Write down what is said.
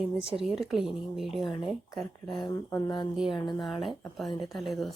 ഇന്ന് ചെറിയൊരു cleaning video ആണ്. കർക്കിടകം 1-ാം തീയതിയാണ് നാളെ. അപ്പോൾ അതിന്റെ തലേദിവസം.